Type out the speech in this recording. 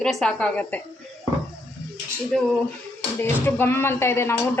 ಸಾಕಾಗತ್ತೆ. ಇದು ಎಷ್ಟು ಗಮ್ ಅಂತ ಇದೆ. ನಾವು.